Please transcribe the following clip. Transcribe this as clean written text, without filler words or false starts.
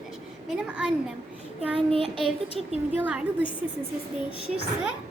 Benim annem. Yani evde çektiğim videolarda dış sesin sesi değişirse.